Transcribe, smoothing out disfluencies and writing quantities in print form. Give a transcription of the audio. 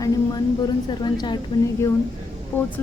आणि मन भरून सर्वांच्या आठवणी घेऊन पोचलो.